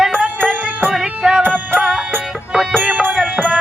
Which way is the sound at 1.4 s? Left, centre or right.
Right.